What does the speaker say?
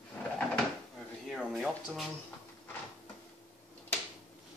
Over here on the Optimum.